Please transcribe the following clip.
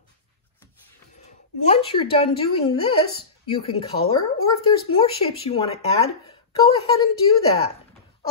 Once you're done doing this, you can color, or if there's more shapes you want to add, go ahead and do that.